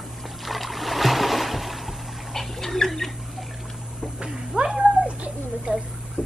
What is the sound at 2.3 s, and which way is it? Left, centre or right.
Splash, centre.